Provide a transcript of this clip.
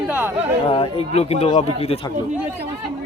এগুলো কিন্তু অবিকৃত থাকলো।